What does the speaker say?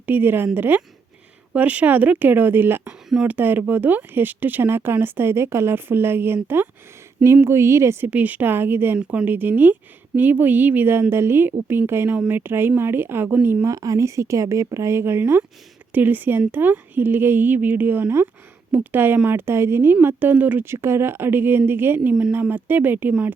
ಇಟ್ಟಿದ್ದೀರಾ ಅಂದರೆ ವರ್ಷ ಆದರೂ ಕೆಡೋದಿಲ್ಲ. ನೋಡ್ತಾ ಇರ್ಬೋದು ಎಷ್ಟು ಚೆನ್ನಾಗಿ ಕಾಣಿಸ್ತಾ ಇದೆ ಕಲರ್ಫುಲ್ಲಾಗಿ ಅಂತ. ನಿಮಗೂ ಈ ರೆಸಿಪಿ ಇಷ್ಟ ಆಗಿದೆ ಅಂದ್ಕೊಂಡಿದ್ದೀನಿ. ನೀವು ಈ ವಿಧಾನದಲ್ಲಿ ಉಪ್ಪಿನಕಾಯಿನ ಒಮ್ಮೆ ಟ್ರೈ ಮಾಡಿ ಹಾಗೂ ನಿಮ್ಮ ಅನಿಸಿಕೆ ಅಭಿಪ್ರಾಯಗಳನ್ನ ತಿಳಿಸಿ ಅಂತ ಇಲ್ಲಿಗೆ ಈ ವಿಡಿಯೋನ ಮುಕ್ತಾಯ ಮಾಡ್ತಾಯಿದ್ದೀನಿ. ಮತ್ತೊಂದು ರುಚಿಕರ ಅಡುಗೆಯೊಂದಿಗೆ ನಿಮ್ಮನ್ನು ಮತ್ತೆ ಭೇಟಿ ಮಾಡ್ತೀನಿ.